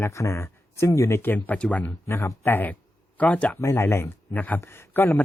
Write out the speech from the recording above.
ลัคนา ซึ่งอยู่ในเกณฑ์ปัจจุบันนะครับ แต่ก็จะไม่ร้ายแรงนะครับ ก็เรามา